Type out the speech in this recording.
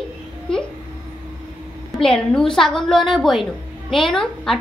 Player నువ్వు సగంలోనే పోయిను, నేను.